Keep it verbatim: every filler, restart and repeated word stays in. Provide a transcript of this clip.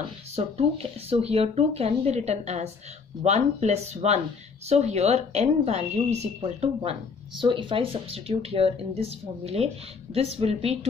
So two, so here two can be written as one plus one. So here n value is equal to one. So if I substitute here in this formula, this will be two.